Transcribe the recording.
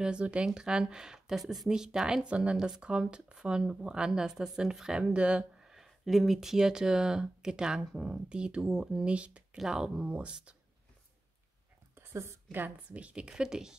Oder so, denk dran, das ist nicht deins, sondern das kommt von woanders. Das sind fremde, limitierte Gedanken, die du nicht glauben musst. Das ist ganz wichtig für dich.